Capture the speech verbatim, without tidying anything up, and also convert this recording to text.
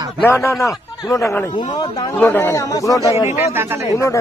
না না না, কোনো টাকা নেই, কোনো টাকা নেই, কোনো টাকা নেই, কোনো।